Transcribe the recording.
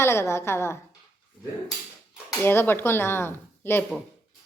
కదా కదా, ఏదో పట్టుకొని లేపు.